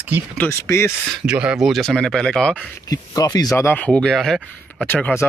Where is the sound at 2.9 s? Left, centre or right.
Left.